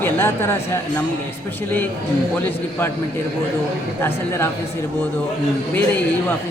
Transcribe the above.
ಎಲ್ಲ ಥರ ನಮಗೆ especially police department ಇರ್ಬೋದು, ತಹಸೀಲ್ದಾರ್ ಆಫೀಸ್ ಇರ್ಬೋದು, ಬೇರೆ ಇ ಆಫೀಸ್.